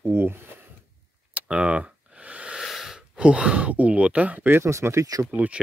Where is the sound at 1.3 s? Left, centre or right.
Right.